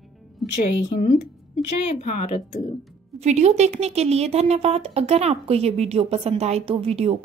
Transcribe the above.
जय हिंद, जय भारत। वीडियो देखने के लिए धन्यवाद। अगर आपको ये वीडियो पसंद आए तो वीडियो।